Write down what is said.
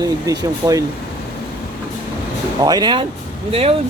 Ignition coil. Okay na yan? Yun na yun.